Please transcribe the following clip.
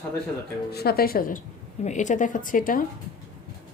27,000 টাকা পড়বে। 27,000। আমি এটা দেখাচ্ছি, এটা।